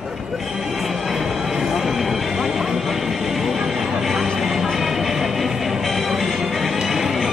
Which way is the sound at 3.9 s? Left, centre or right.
Centre.